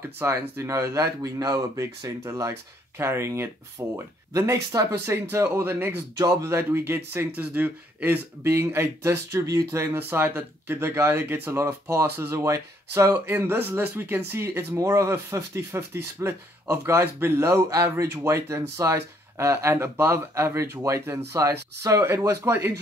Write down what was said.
Science to know that. We know a big center likes carrying it forward. The next type of center, or the next job that we get centers do, is being a distributor in the side, that the guy that gets a lot of passes away. So in this list we can see it's more of a 50-50 split of guys below average weight and size and above average weight and size. So it was quite interesting.